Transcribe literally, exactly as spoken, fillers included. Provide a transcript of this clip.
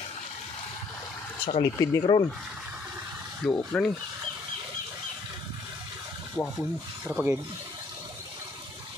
Sa kalipid ni karon. Luok na ni. Wapo ni. Tara pagid.